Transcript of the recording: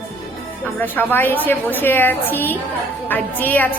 আমরা সবাই এসে বসে আছি, আর যে আজকে।